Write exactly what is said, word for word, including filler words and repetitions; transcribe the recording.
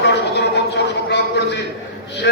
সতেরো বছর সংগ্রাম করেছি।